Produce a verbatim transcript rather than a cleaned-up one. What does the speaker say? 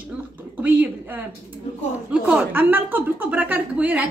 القبيب ال col. اما القب القب راه كنركبو غير.